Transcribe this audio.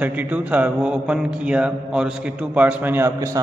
32 था वो ओपन किया और उसके टू पार्ट्स मैंने आपके सामने।